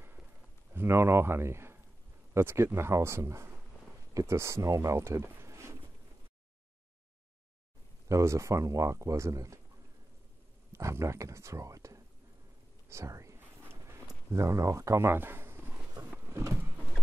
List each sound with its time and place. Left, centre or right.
0.7 s speech: right
8.1 s speech: right
10.7 s speech: right
12.8 s whispering: right
13.4 s a sound: right